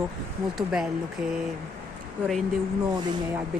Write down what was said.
molto bello che lo rende uno dei miei alberi.